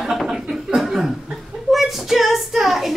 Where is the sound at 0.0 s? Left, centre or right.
Centre.